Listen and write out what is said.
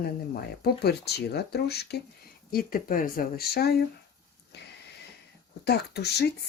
Немає. Поперчила трошки і тепер залишаю отак тушитися.